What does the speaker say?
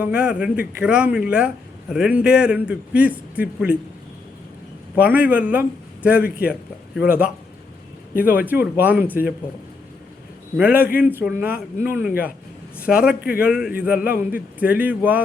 2 gram இல்லை, ரெண்டே ரெண்டு பீஸ் திப்பிலி, பனை வெல்லம் தேவைக்கு ஏற்ப, இவ்வளோதான். இதை வச்சு ஒரு பானம் செய்ய போகிறோம். மிளகுன்னு சொன்னால் இன்னொன்றுங்க, சரக்குகள் இதெல்லாம் வந்து தெளிவாக.